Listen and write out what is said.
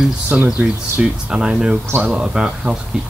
Summergreen suits, and I know quite a lot about how to keep